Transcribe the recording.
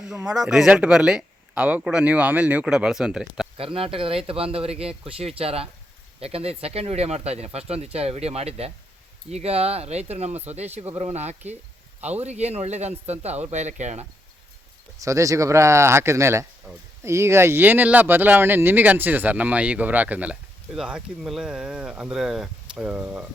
Result ಬರಲಿ, ಅವಾಗ ಕೂಡ ನೀವು ಆಮೇಲೆ ನೀವು ಕೂಡ ಬಳಸುವಂತ್ರಿ. ಕರ್ನಾಟಕದ ರೈತ ಬಾಂಧವರಿಗೆ ಖುಷಿ ವಿಚಾರ. ಯಾಕಂದರೆ ಇದು ಸೆಕೆಂಡ್ ವೀಡಿಯೋ ಮಾಡ್ತಾ ಇದ್ದೀನಿ. ಫಸ್ಟ್ ಒಂದು ವಿಚಾರ ವೀಡಿಯೋ ಮಾಡಿದ್ದೆ. ಈಗ ರೈತರು ನಮ್ಮ ಸ್ವದೇಶಿ ಗೊಬ್ಬರವನ್ನು ಹಾಕಿ ಅವ್ರಿಗೇನು ಒಳ್ಳೇದು ಅನಿಸ್ತಂತ ಅವ್ರ ಬಾಯಲ್ಲೇ ಕೇಳೋಣ. ಸ್ವದೇಶಿ ಗೊಬ್ಬರ ಹಾಕಿದ ಮೇಲೆ ಈಗ ಏನೆಲ್ಲ ಬದಲಾವಣೆ ನಿಮಗೆ ಅನಿಸಿದೆ ಸರ್, ನಮ್ಮ ಈ ಗೊಬ್ಬರ ಹಾಕಿದ ಮೇಲೆ? ಇದು ಹಾಕಿದ ಮೇಲೆ ಅಂದರೆ.